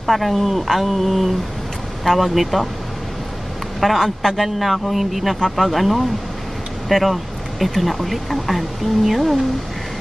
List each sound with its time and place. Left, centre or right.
0.0 s speech: centre
3.8 s speech: centre